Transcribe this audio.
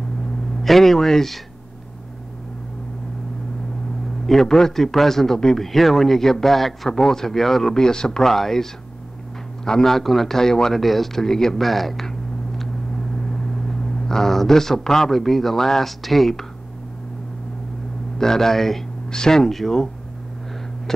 Anyways, your birthday present will be here when you get back for both of you. It'll be a surprise. I'm not going to tell you what it is till you get back. This will probably be the last tape that I send you.